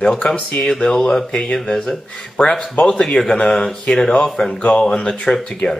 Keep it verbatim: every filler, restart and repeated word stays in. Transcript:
They'll come see you. They'll uh, pay you a visit. Perhaps both of you are gonna hit it off and go on the trip together.